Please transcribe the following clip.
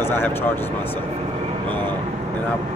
I have charges myself. And I